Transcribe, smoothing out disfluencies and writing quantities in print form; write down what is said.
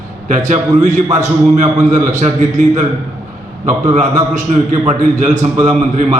त्याच्यापूर्वीची पार्श्वभूमी आपण जर लक्षात घेतली तर डॉक्टर राधाकृष्ण विखे पाटील जलसंपदा मंत्री.